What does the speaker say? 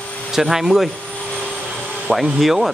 Chân 20 của anh Hiếu ở.